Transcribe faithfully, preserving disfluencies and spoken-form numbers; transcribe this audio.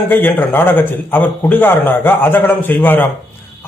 என்ற நாடகத்தில் அவர் குடிகாரனாக அதகலம் செய்வாராம்.